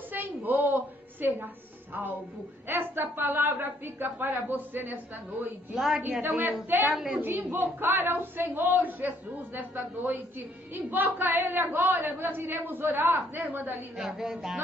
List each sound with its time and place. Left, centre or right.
0.1 s a sound: right
2.7 s a woman's voice: right
5.8 s a woman's voice: centre
6.2 s a woman's voice: right
6.9 s speech: centre
7.2 s a woman's voice: right
13.9 s a woman's voice: centre